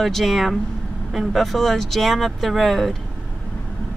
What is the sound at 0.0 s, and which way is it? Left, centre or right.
Speech, centre.